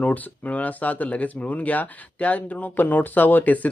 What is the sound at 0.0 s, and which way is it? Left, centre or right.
Speech, left.